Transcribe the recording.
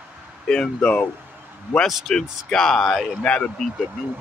In the western sky, and that'll be the new